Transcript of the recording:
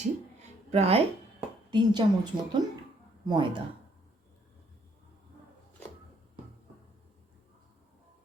প্রায় 3 চামচ মতন ময়দা।